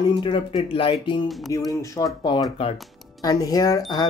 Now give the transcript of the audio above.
Uninterrupted lighting during short power cut. And here I have